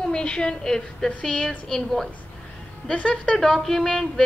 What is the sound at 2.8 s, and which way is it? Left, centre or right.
Speech, centre.